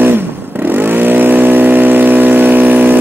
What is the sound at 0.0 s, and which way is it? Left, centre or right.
Vehicle, right.